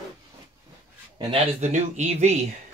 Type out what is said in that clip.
And that is the new EV.